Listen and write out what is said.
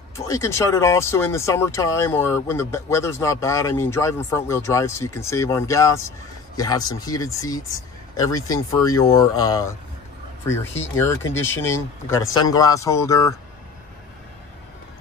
You can shut it off so in the summertime or when the weather's not bad, I mean, driving front wheel drive so you can save on gas. You have some heated seats, everything for your heat and your air conditioning. You got a sunglass holder.